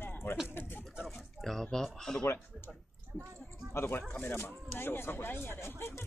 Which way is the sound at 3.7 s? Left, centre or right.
Left.